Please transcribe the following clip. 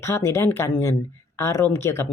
ภาพในด้านการเงิน อารมณ์เกี่ยวกับ